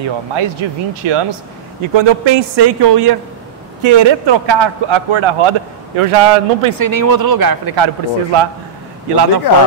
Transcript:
Ó, mais de 20 anos. E quando eu pensei que eu ia querer trocar a cor da roda, eu já não pensei em nenhum outro lugar. Falei, cara, eu preciso lá ir lá na.